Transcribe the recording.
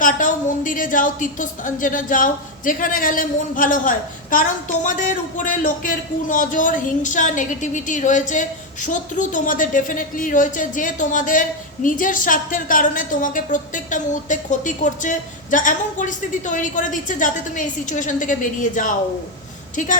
কাটাও, মন্দিরে যাও, তীর্থস্থান যেটা যাও, যেখানে গেলে মন ভালো হয়। কারণ তোমাদের উপরে লোকের কুনজর, হিংসা, নেগেটিভিটি রয়েছে, শত্রু তোমাদের ডেফিনেটলি রয়েছে, যে তোমাদের নিজের স্বার্থের কারণে তোমাকে প্রত্যেকটা মুহূর্তে ক্ষতি করছে, যা এমন পরিস্থিতি তৈরি করে দিচ্ছে যাতে তুমি এই সিচুয়েশন থেকে বেরিয়ে যাও, ঠিক আছে?